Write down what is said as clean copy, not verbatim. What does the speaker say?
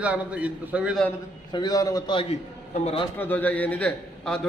ಸಂವಿಧಾನವತ್ತಾಗಿ ನಮ್ಮ ರಾಷ್ಟ್ರಧ್ವಜ ಏನಿದೆ ಆ ಧ್ವಜ.